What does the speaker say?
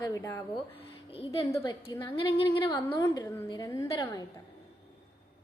വിടാവോ, ഇതെന്ത് പറ്റിയെന്ന്, അങ്ങനെ ഇങ്ങനെ ഇങ്ങനെ വന്നുകൊണ്ടിരുന്നു നിരന്തരമായിട്ട്.